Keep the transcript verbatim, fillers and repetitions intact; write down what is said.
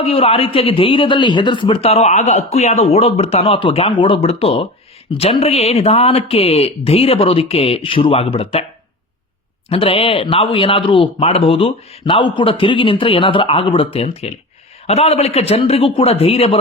ಇವರು ಆ ರೀತಿಯಾಗಿ ಧೈರ್ಯದಲ್ಲಿ ಹೆದರ್ಸ್ಬಿಡ್ತಾರೋ, ಆಗ ಅಕ್ಕು ಯಾದವ್ ಓಡೋಗ್ಬಿಡ್ತಾನೋ ಅಥವಾ ಗ್ಯಾಂಗ್ ಓಡೋಗ್ಬಿಡುತ್ತೋ, ಜನರಿಗೆ ನಿಧಾನಕ್ಕೆ ಧೈರ್ಯ ಬರೋದಿಕ್ಕೆ ಶುರುವಾಗಿಬಿಡುತ್ತೆ. ಅಂದ್ರೆ ನಾವು ಏನಾದರೂ ಮಾಡಬಹುದು, ನಾವು ಕೂಡ ತಿರುಗಿ ನಿಂತ್ರೆ ಏನಾದರೂ ಆಗ್ಬಿಡುತ್ತೆ ಅಂತ ಹೇಳಿ. ಅದಾದ ಬಳಿಕ ಜನರಿಗೂ ಕೂಡ ಧೈರ್ಯ ಬರೋ.